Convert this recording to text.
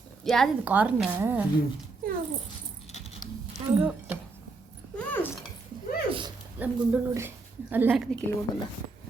ಯಾವ್ದಿದು ಕಾರ್ನ? ನಮ್ಮ ಗುಂಡು ನೋಡ್ರಿ, ಅಲ್ಲಿ ಹಾಕ್ಲಿಕ್ಕೆ ಇಲ್ಲಿ ಬಂದ.